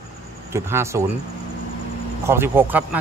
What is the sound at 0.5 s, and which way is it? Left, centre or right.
Speech, centre.